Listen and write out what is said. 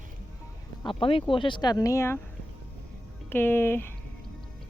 آپاں وی کوشش کرنی آ کہ۔